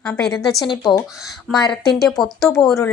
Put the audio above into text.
ആ പെരുന്തച്ചനിപ്പോൾ മരത്തിന്റെ പൊത്തുപോലുള്ള.